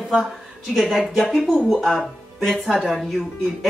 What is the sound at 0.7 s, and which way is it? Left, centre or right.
Speech, centre.